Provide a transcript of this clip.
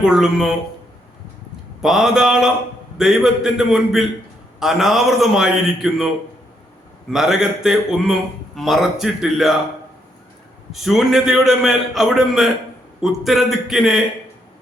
കൊള്ളുന്നു. പാതാളം ദൈവത്തിന്റെ മുൻപിൽ അനാവൃതമായിരിക്കുന്നു. നരകത്തെ ഒന്നും മറച്ചിട്ടില്ല. ശൂന്യതയുടെ മേൽ അവിടുന്ന് ഉത്തരദിക്കിനെ.